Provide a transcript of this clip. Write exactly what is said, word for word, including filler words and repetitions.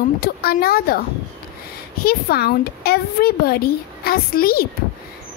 To another. He found everybody asleep.